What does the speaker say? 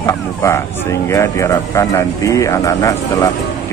Tatap muka, sehingga diharapkan nanti anak-anak setelah